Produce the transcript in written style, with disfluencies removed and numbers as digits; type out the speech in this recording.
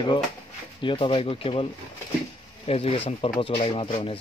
यो तपाईको केवल एजुकेसन पर्पजको लागि मात्र हुनेछ।